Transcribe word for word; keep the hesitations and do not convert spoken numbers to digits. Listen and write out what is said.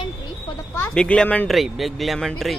Tree for the past Big lemon tree, big lemon tree.